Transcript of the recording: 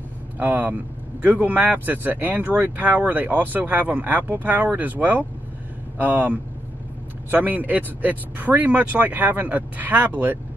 Google Maps, it's an Android power. They also have them Apple powered as well. So I mean, it's pretty much like having a tablet.